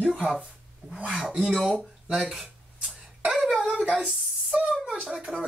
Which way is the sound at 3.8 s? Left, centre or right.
Right.